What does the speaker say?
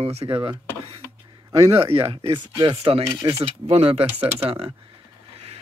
All together. I mean, yeah, they're stunning. It's one of the best sets out there.